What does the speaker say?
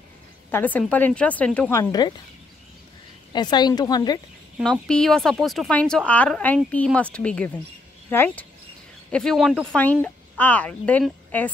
That is simple interest into 100. SI into 100. Now P you are supposed to find, so R and T must be given, right? If you want to find R, then S.